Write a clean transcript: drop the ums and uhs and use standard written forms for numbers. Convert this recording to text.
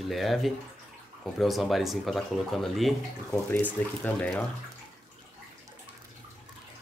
Leve. Comprei uns lambarizinhos pra tá colocando ali. E comprei esse daqui também, ó.